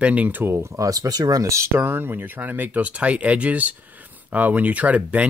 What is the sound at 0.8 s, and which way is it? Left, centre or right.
Speech, right.